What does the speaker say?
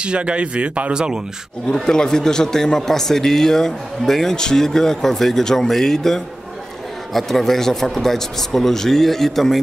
De HIV para os alunos. O Grupo Pela Vida já tem uma parceria bem antiga com a Veiga de Almeida, através da Faculdade de Psicologia e também